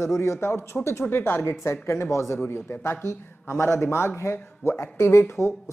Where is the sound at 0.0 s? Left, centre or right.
Left.